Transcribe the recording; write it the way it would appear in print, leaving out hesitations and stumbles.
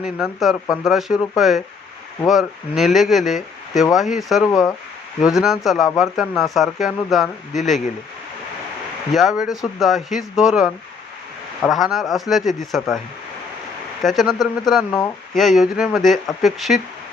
नंतर 1500 रुपयेवर नेले गेले, तेव्हाही सर्व योजनांचा लाभार्थ्यांना सारखे अनुदान दिले गेले. यावेळीसुद्धा हीच धोरण राहणार असल्याचे दिसत आहे. त्याच्यानंतर मित्रांनो, या योजनेमध्ये अपेक्षित.